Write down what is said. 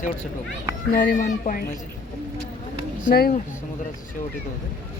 शेवटचं टोक. नरिमन पॉईंट. म्हणजे नरिमन. समुद्राचं शेवट इथं होतं.